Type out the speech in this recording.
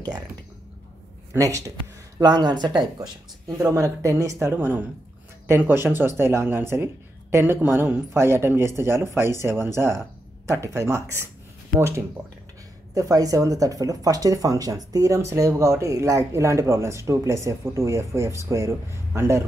Guarantee. Next long answer type questions. ఇందులో మనకు 10 ఇస్తాడు, మనం 10 క్వశ్చన్స్ వస్తాయి లాంగ్ ఆన్సర్వి. 10కు మనం 5 అటెంప్ట్ చేస్తే చాలు, 5 7 35 marks, most important. అయితే 5 7 35లో ఫస్ట్ ఇది ఫంక్షన్స్, థీరమ్స్ లేవు కాబట్టి ఇలాంటి problems 2 plus f, 2f, f square, under.